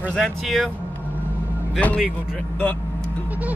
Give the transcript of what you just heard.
Present to you the illegal drift. The.